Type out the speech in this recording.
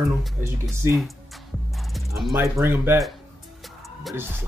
As you can see, I might bring them back, but it's just